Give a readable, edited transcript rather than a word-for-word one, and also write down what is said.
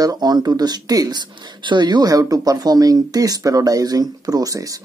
Onto the steels. So you have to performing this spheroidizing process.